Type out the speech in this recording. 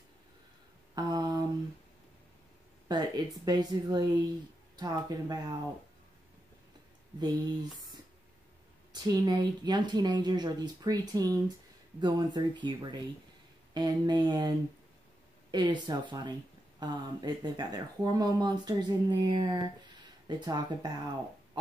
But it's basically talking about these young teenagers or these preteens going through puberty. And man, it is so funny. They've got their hormone monsters in there. They talk about